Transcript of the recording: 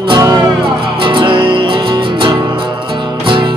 No, nay, never.